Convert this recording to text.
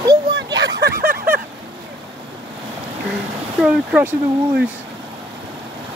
Oh my God! Bro, crushing the woolies.